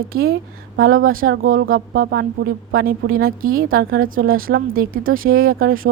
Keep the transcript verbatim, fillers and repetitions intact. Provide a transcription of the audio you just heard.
কি ভালোবাসার গোল গাপ্পা পানপুরি পানিপুরি না কি, তার খানে চলে আসলাম। দেখতে তো সেই আকারে।